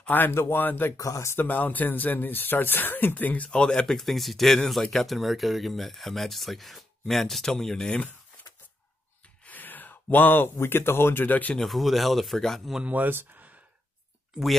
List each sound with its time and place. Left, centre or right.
0.1 s speech: left
0.9 s speech: left
1.3 s speech: left
3.4 s speech: centre
3.8 s speech: centre
9.5 s speech: left
11.6 s speech: centre
12.8 s speech: right